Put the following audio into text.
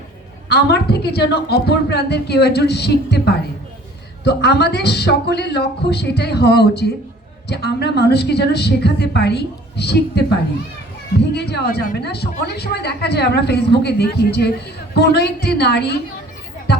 আমার থেকে যেন অপর প্রান্তের কেউ একজন শিখতে পারে। তো আমাদের সকলের লক্ষ্য সেটাই হওয়া উচিত যে আমরা মানুষকে যেন শেখাতে পারি, শিখতে পারি, ভেঙে যাওয়া যাবে না। অনেক সময় দেখা যায়, আমরা ফেসবুকে দেখি যে কোনো একটি নারী।